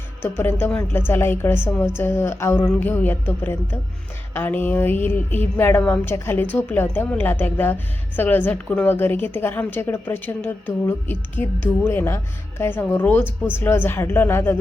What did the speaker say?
तोपर्यंत म्हटलं चला इकडं समोरचं आवरून घेऊयात तोपर्यंत. आणि ही ही मॅडम आमच्या खाली झोपल्या होत्या. म्हणलं आता एकदा सगळं झटकून वगैरे घेते, कारण आमच्या इकडं प्रचंड धूळ, इतकी धूळ आहे ना काय सांगू. रोज पुसलं झाडलं ना तर.